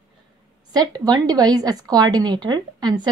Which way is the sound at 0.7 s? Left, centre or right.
Centre.